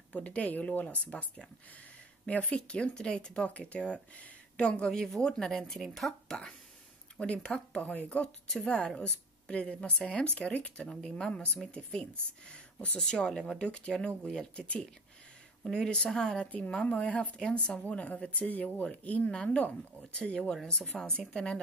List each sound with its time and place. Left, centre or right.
0.1 s speech: left
3.4 s speech: left
5.0 s speech: centre
7.2 s speech: centre
13.7 s speech: left
15.6 s speech: centre
16.8 s speech: left